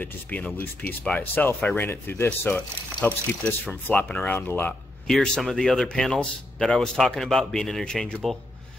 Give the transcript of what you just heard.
It just being a loose piece by itself, I ran it through this so it helps keep this from flopping around a lot. Here's some of the other panels that I was talking about being interchangeable.